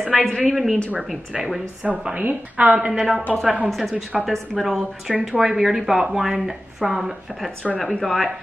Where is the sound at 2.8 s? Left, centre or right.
Centre.